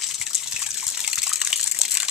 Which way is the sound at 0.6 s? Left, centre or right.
Right.